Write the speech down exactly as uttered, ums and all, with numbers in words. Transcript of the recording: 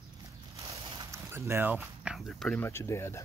But now they're pretty much dead.